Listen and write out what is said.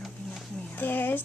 There's